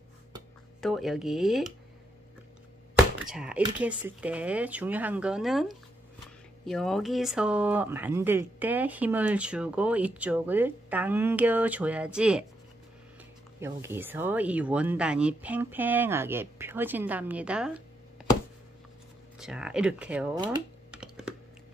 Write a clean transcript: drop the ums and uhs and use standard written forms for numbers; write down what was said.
또 여기. 자, 이렇게 했을 때 중요한 거는 여기서 만들 때 힘을 주고 이쪽을 당겨 줘야지 여기서 이 원단이 팽팽하게 펴진답니다. 자, 이렇게요.